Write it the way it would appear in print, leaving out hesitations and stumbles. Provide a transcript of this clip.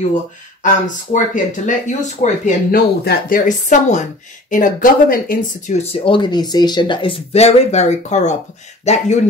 You Scorpion, to let you Scorpion know that there is someone in a government institution, organization that is very, very corrupt, that you